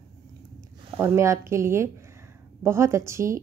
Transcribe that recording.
और मैं आपके लिए बहुत अच्छी।